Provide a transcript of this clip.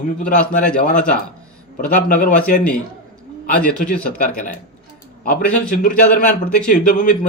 भूमिपुत्र असणाऱ्या जवानाचा प्रतापनगरवासियांनी आज यथोचित सत्कार केला आहे. ऑपरेशन सिंदूरच्या दरम्यान प्रत्यक्ष युद्धभूमीत.